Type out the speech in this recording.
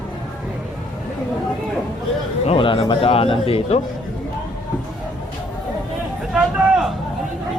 Oh, wala na madaanan dito.